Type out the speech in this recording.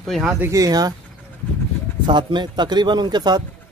तो यहाँ देखिए, यहाँ साथ में तकरीबन उनके साथ।